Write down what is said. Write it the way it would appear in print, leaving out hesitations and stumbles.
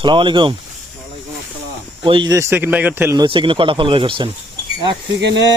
সালাম আলাইকুম। ওয়ালাইকুম আসসালাম। ওই যে সেকেন্ড বাইকের থেলেন, ওই সেকেন্ডে কটা ফল বের করছেন? এক সেকেন্ডে।